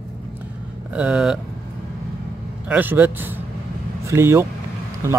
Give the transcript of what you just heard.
عشبة فليو.